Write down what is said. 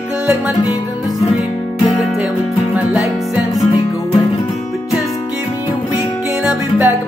Collect my deeds in the street, get the tail between my legs and sneak away. But just give me a week and I'll be back.